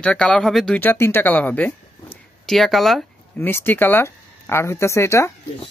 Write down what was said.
এটার কালার হবে দুইটা, তিনটা কালার হবে, টিয়া কালার, মিষ্টি কালার, আর হইতেছে এটা।